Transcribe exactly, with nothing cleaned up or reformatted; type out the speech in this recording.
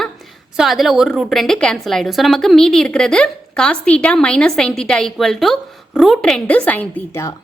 So அதில் ஒரு root ரெண்டு கேன்சல் ஆகிடும். ஸோ நமக்கு மீதி இருக்கிறது cos theta minus sine theta equal to root ரெண்டு சைன் தீட்டா.